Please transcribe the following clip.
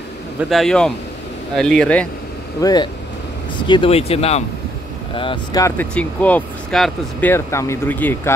Выдаем лиры. Вы скидываете нам с карты Тинькофф, с карты Сбер там и другие карты.